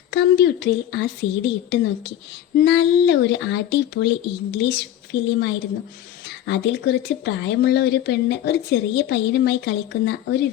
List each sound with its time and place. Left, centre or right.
0.1 s speech: left
6.2 s speech: left